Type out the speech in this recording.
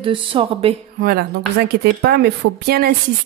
De sorbet. Voilà, donc vous inquiétez pas, mais il faut bien insister.